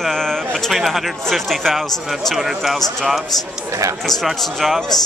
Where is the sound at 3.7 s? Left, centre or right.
Right.